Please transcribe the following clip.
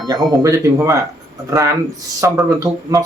อย่างของผมก็จะพิมพ์คำว่าร้านซ่อมรถบรรทุกนอก